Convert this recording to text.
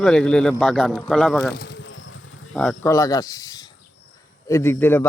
এগুলি হলো বাগান, কলা বাগান, কলা গাছ। এদিক দিয়ে।